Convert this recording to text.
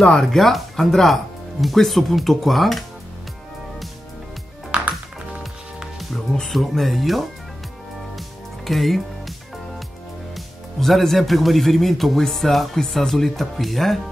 Larga andrà in questo punto qua, ve lo mostro meglio, ok? Usate sempre come riferimento questa soletta qui, eh?